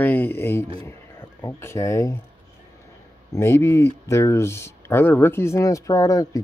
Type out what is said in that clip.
Ayton. Okay. Maybe there's... Are there rookies in this product?